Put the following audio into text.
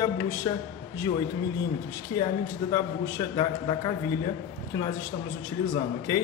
A bucha de 8 milímetros, que é a medida da bucha da cavilha que nós estamos utilizando, ok?